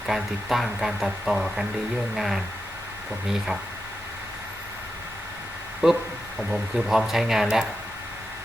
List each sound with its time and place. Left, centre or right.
0.0 s speech: centre
5.8 s speech: centre